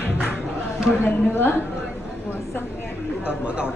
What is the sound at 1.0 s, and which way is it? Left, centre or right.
Speech, left.